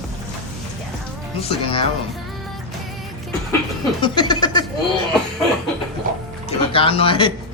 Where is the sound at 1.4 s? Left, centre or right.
Centre.